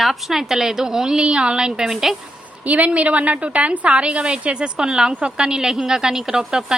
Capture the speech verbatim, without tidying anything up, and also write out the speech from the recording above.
Option అయితే లేదు, only online పేమెంటే. Even మీరు one or two times సారీగా wear చేసేసుకొని లాంగ్ ఫ్రాక్ కానీ, లెహెంగా కానీ, క్రాప్ టాప్ కానీ.